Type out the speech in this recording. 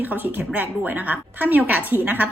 ที่เขาฉีดเข็มแรกด้วยนะคะ ถ้ามีโอกาสฉีดนะคะ